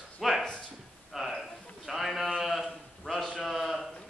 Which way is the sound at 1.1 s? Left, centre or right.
Centre.